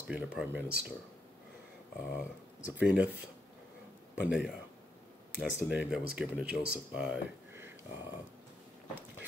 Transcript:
Being a prime minister. Zaphenath-Paneah. That's the name that was given to Joseph by